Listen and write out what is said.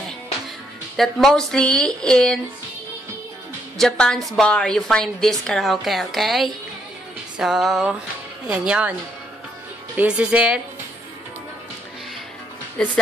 That mostly in Japan's bar, you find this karaoke, okay? So, ayan yon. This is it. That's